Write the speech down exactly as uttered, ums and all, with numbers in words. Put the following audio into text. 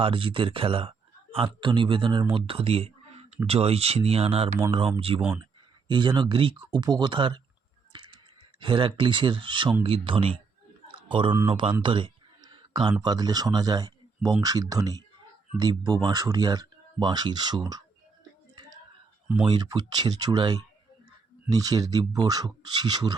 হার জিতের খেলা, আত্মনিবেদনের মধ্য দিয়ে জয় ছিনিয়ে আনার মনোরম জীবন, এই যেন গ্রিক উপকথার হেরাক্লিসের সঙ্গীত ধ্বনি। অরণ্য প্রান্তরে কান পাতলে শোনা যায় বংশীধ্বনি, দিব্য বাঁশুরিয়ার বাঁশির সুর। ময়ূরপুচ্ছের চূড়ায় নিচের দিব্য শিশুর।